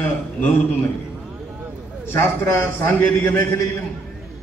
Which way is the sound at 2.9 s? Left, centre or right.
Left.